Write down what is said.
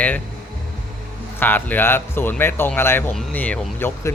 ขาดเหลือศูนย์ไม่ตรงอะไรผมนี่ผมยกขึ้น